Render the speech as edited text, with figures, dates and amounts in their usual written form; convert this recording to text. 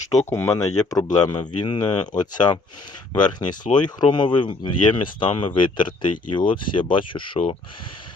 Штоком у мене є проблеми. Він, оця верхній слой хромовий є містами витертий. І от я бачу, що.